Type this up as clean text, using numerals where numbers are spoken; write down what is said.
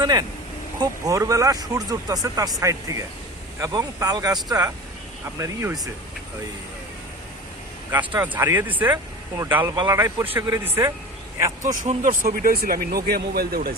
জানেন, খুব ভোরবেলা সূর্য উঠতেছে তার সাইড থেকে, এবং তাল গাছটা আপনার হয়েছে, ওই গাছটা ঝাড়িয়ে দিছে, কোনো ডালপালাটাই পরিষ্কার করে দিছে। এত সুন্দর ছবিটা হয়েছিল, আমি নোকিয়া মোবাইল দিয়ে উঠাইছি।